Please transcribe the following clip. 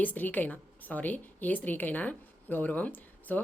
స్త్రీకైనా, sorry, ఏ స్త్రీకైనా గౌరవం. So.